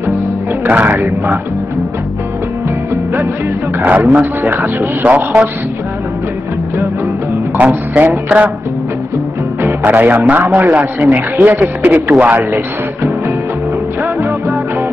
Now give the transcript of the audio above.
Calma. Calma, cierra sus ojos. Concentra para llamarmos las energías espirituales.